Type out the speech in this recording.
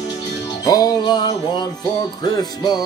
All I want for Christmas.